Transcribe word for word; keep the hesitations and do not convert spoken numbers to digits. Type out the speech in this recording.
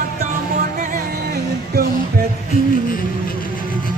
Temone dompetku.